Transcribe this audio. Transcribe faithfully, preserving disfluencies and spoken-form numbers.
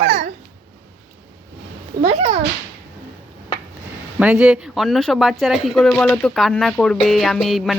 বসো। মানে যে অন্য সব বাচ্চারা কি করবে বলো তো, কান্না করবে, আমি মানে।